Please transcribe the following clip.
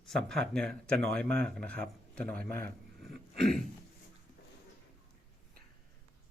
สัมผัสเนี่ยจะน้อยมากนะครับ จะน้อยมาก